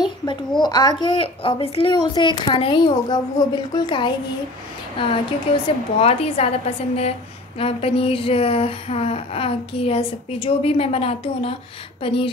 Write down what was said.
But वो आके obviously उसे खाना ही होगा, वो बिल्कुल खाएगी क्योंकि उसे बहुत ही ज़्यादा पसंद है पनीर की रेसिपी। जो भी मैं बनाती हूँ ना पनीर।